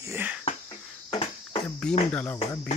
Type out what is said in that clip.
ये बीम डाला हुआ है।